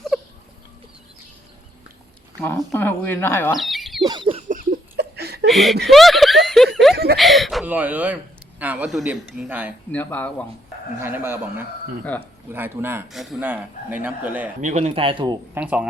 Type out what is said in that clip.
อ๋อทำไมกูกินได้วะ อร่อยเลย อ่ะวัตถุดิบมึงทาย เนื้อปลากระป๋อง มึงทายในปลากระป๋องนะ เออ กูทายทูน่าและทูน่าในน้ำเกลือแร่ มีคนหนึ่งทายถูกทั้งสอง